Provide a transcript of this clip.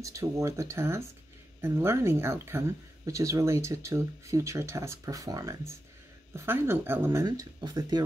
Toward the task, and learning outcome, which is related to future task performance. The final element of the